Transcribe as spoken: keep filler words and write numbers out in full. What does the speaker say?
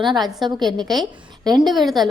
రాజ్యసభకు ఎన్నికై రెండు విడతలు.